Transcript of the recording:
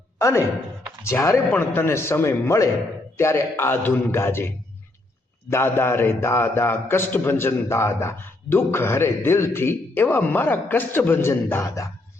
અને જ્યારે પણ તને સમય મળે ત્યારે આ ધૂન ગાજે. દાદા રે દાદા કષ્ટભંજન દાદા, દુઃખ હરે દિલથી એવા મારા કષ્ટભંજન દાદા.